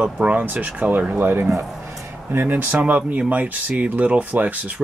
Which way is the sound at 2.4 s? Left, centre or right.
Right.